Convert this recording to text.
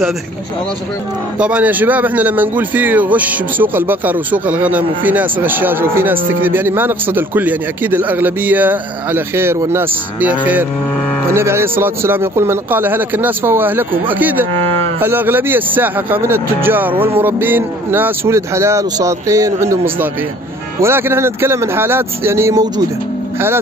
طبعا يا شباب، احنا لما نقول في غش بسوق البقر وسوق الغنم وفي ناس غشاشه وفي ناس تكذب، يعني ما نقصد الكل، يعني أكيد الأغلبية على خير والناس بها خير. والنبي عليه الصلاة والسلام يقول: من قال هلك الناس فهو اهلكهم. أكيد الأغلبية الساحقة من التجار والمربين ناس ولد حلال وصادقين وعندهم مصداقية، ولكن احنا نتكلم عن حالات يعني موجودة، حالات.